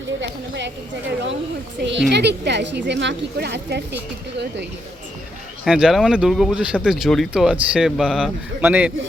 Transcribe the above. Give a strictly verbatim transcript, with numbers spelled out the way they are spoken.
এখন আবার এক এক জায়গায় রং হচ্ছে, এটা দেখতে আসি যে মা কি করে আস্তে আস্তে একটু একটু করে তৈরি হচ্ছে। হ্যাঁ, যারা মানে দুর্গাপুজোর সাথে জড়িত আছে বা মানে।